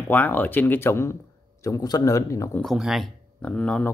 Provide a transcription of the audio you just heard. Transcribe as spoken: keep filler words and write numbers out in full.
Quá ở trên cái trống trống công suất lớn thì nó cũng không hay, nó nó nó.